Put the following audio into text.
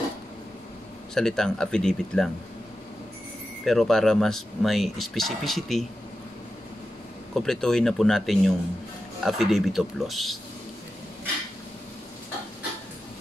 salitang affidavit lang. Pero para mas may specificity, kompletuhin na po natin yung affidavit of loss.